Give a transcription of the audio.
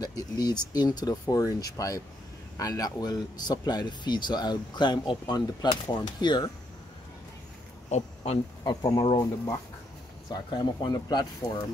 It leads into the 4-inch pipe, and that will supply the feed. So I'll climb up on the platform here, up from around the back. So I climb up on the platform.